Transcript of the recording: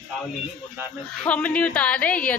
हम नहीं उतार रहे, ये।